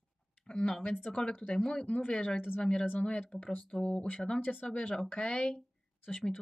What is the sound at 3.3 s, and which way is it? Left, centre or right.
Speech, centre.